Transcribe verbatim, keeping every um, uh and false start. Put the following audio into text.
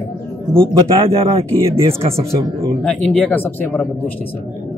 वो बताया जा रहा है कि ये देश का सबसे इंडिया का सबसे बड़ा बुद्धिस्ट स्टेशन।